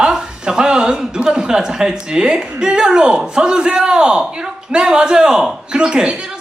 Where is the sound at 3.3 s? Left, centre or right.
Right.